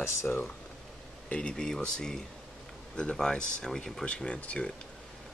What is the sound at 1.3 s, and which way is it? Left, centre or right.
Speech, centre.